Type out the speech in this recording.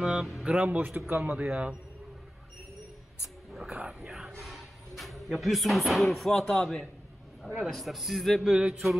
Gram boşluk kalmadı ya. Yok abi ya. Yapıyorsun bu sporu Fuat abi. Arkadaşlar siz de böyle sorun.